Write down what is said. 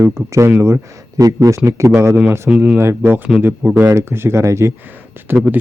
YouTube चॅनलवर. ते एक वेळेस नक्की बघा, तुम्हाला समजून जाईल बॉक्समध्ये फोटो ॲड कसे करायचे. छत्रपती.